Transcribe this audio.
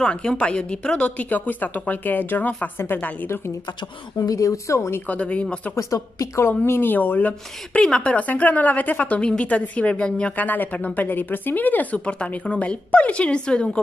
Anche un paio di prodotti che ho acquistato qualche giorno fa sempre da Lidl, quindi faccio un videuzzo unico dove vi mostro questo piccolo mini haul. Prima però, se ancora non l'avete fatto, vi invito ad iscrivervi al mio canale per non perdere i prossimi video e supportarmi con un bel pollicino in su ed un